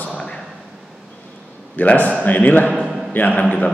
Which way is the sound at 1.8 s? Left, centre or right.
Left.